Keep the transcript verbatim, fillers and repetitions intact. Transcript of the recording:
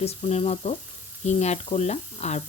স্পুনের মতো হিং অ্যাড করলাম আর।